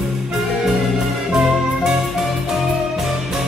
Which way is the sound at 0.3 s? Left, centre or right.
Centre.